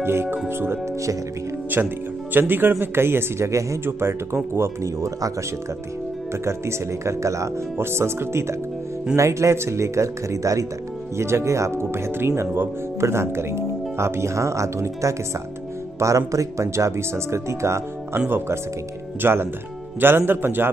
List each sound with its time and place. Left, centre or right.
0.0 s a man's voice: right
1.7 s a man's voice: right
3.4 s speech: right
3.8 s speech: right
4.6 s speech: right
6.3 s speech: right
7.7 s speech: right
9.1 s speech: right
11.1 s speech: right
19.2 s a man's voice: right